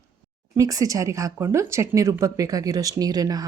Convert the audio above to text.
Mixie ಜಾರಿಗೆ ಹಾಕ್ಕೊಂಡು ಚಟ್ನಿ ರುಬ್ಬಕ್ಕೆ ಬೇಕಾಗಿರೋಷ್ಟು ನೀರನ್ನು.